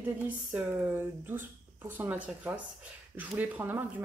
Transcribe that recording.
Délice 12% de matière grasse. Je voulais prendre la marque du